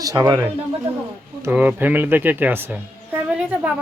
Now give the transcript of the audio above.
সাভারে। তো ফ্যামিলিতে কে কে আছে? ফ্যামিলিতে বাবা।